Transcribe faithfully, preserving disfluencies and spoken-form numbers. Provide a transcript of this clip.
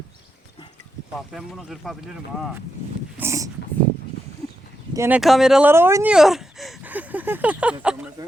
Bak ben bunu kırpabilirim ha. Gene kameralara oynuyor.